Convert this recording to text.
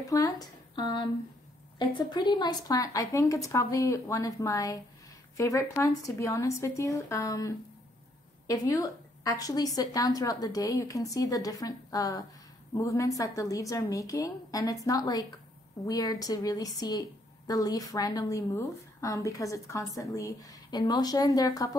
Plant. It's a pretty nice plant. I think it's probably one of my favorite plants, to be honest with you. If you actually sit down throughout the day, you can see the different movements that the leaves are making, and it's not like weird to really see the leaf randomly move because it's constantly in motion. There are a couple